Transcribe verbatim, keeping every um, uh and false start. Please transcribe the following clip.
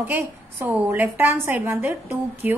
Okay, so left hand side வந்து two q.